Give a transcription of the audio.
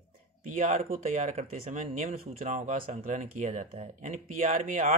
PR को तैयार करते समय निम्न सूचनाओं का संकलन किया जाता है। यानी पीआर में 8